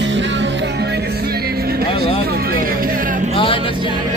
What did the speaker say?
I love the.